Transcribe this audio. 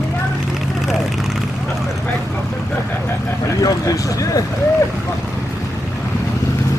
Hier ook dus.